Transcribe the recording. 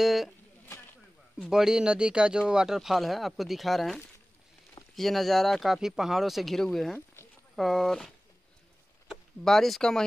ये बड़ी नदी का जो वाटरफॉल है आपको दिखा रहे हैं। ये नज़ारा काफ़ी पहाड़ों से घिरे हुए हैं और बारिश का महीना।